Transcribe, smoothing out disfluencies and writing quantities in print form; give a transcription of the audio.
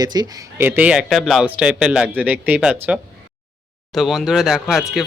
এতেই একটা ব্লাউজ টাইপের লাগছে, দেখতেই পাচ্ছ। তো বন্ধুরা দেখো, আজকে